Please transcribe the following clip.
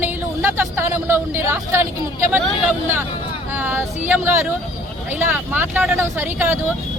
ఉన్నత స్థానంలో ఉండి రాష్ట్రానికి ముఖ్యమంత్రిగా ఉన్న సీఎం గారు ఇలా మాట్లాడడం సరికాదు.